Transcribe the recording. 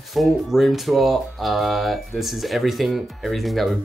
Full room tour. This is everything that we've